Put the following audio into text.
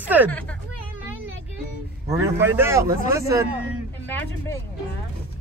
Wait, am I negative? We're going to find out. Let's listen. Imagine being last.